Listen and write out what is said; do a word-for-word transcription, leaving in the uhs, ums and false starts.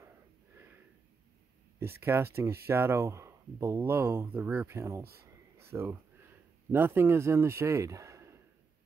is casting a shadow below the rear panels. So nothing is in the shade.